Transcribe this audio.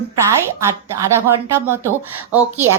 প্রায় আধা ঘন্টা মতো ও কি।